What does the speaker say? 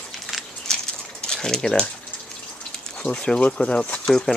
Trying to get a closer look without spooking